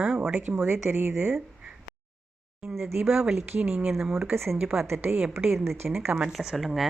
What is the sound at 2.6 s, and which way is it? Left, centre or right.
Speech, centre.